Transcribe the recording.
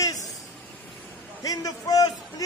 In the first place.